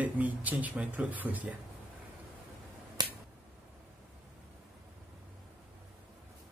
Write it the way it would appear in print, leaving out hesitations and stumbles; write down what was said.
Let me change my clothes first, yeah.